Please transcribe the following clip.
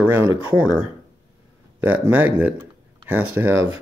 Around a corner, that magnet has to have